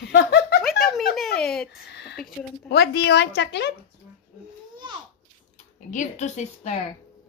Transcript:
Wait a minute. Picture ta. What do you want, chocolate? Give to sister.